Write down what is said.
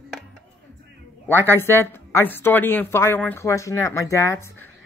Like I said, I started in firearm collection at my dad's.